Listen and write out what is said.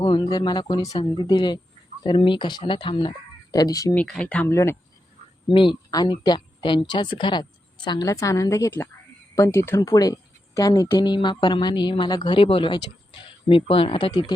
जर मला कोणी संधी दिली तर मी कशाला थांबणार? त्या दिवशी मी काही थांबलो नाही. मी आणि त्या त्यांच्याच घरात चांगलाच आनंद घेतला. पण तिथून पुढे त्या नित्यनियमाप्रमाणे मला घरी बोलवायच्या. मी पण आता तिथे.